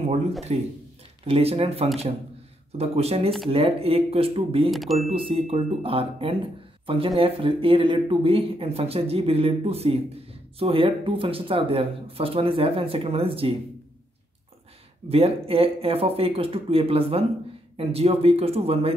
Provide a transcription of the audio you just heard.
Module 3, relation and function. So the question is, let A equals to B equal to C equal to R and function f A related to B and function G be related to C. So here two functions are there. First one is f and second one is g, where f of A equals to 2a plus 1 and g of B equals to 1 by